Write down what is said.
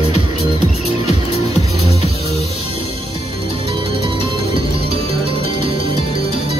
(no speech)